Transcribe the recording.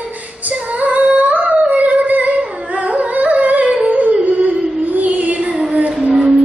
ചാരുതയായി നീലവർണ്ണം.